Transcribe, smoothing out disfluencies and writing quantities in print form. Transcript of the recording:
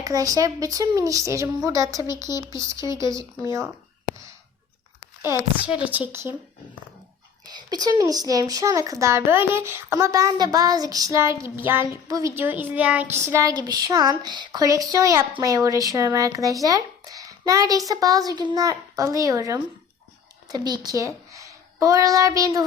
Arkadaşlar, bütün minişlerim burada. Tabii ki bisküvi gözükmüyor. Evet, şöyle çekeyim. Bütün minişlerim şu ana kadar böyle ama ben de bazı kişiler gibi, yani bu videoyu izleyen kişiler gibi şu an koleksiyon yapmaya uğraşıyorum arkadaşlar. Neredeyse bazı günler alıyorum. Tabii ki. Bu aralar benim de